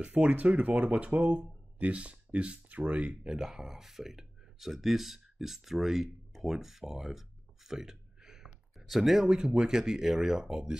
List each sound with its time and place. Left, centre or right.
0.2 s speech: right
3.3 s speech: centre
8.7 s speech: centre